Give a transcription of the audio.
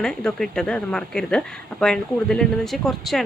ഇതൊക്കെ ഇട്ടത്, അത് മറക്കരുത്. അപ്പോൾ എണ്ണ കൂടുതലുണ്ടെന്ന് വെച്ചാൽ കുറച്ച്.